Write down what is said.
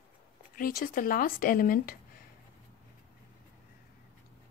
Reaches the last element.